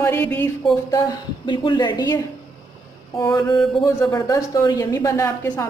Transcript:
हमारी बीफ कोफ्ता बिल्कुल रेडी है और बहुत ज़बरदस्त और यमी बना है आपके सामने।